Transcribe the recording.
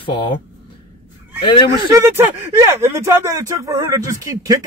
Fall. And then when she In the time that it took for her to just keep kicking.